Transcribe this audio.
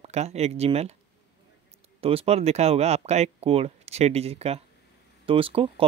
का एक जीमेल, तो उस पर देखा होगा आपका एक कोड 6 डिजिट का, तो उसको।